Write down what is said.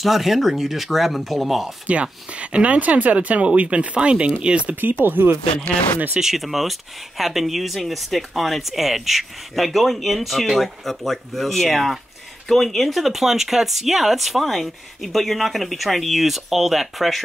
It's not hindering you, just grab them and pull them off. Yeah. And 9 times out of 10, what we've been finding is the people who have been having this issue the most have been using the stick on its edge. Now going into... Up like this. Yeah. Going into the plunge cuts, yeah, that's fine, but you're not going to be trying to use all that pressure.